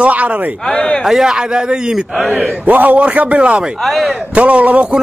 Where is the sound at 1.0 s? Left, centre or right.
Centre.